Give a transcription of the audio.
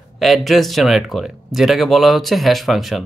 Address generate করে, যেটাকে বলা হচ্ছে হ্যাশ ফাংশন।